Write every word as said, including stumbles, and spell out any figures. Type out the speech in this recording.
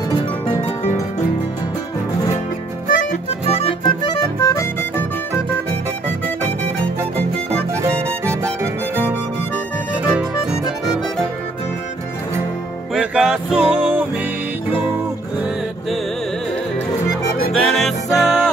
Kasumi yukete.